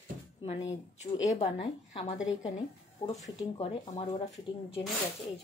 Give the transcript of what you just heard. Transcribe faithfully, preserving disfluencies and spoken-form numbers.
মানে এ বানায় আমাদের এখানে পুরো ফিটিং করে, আমার ওরা ফিটিং জেনে গেছে, এই।